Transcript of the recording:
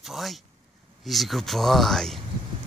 Boy. He's a good boy.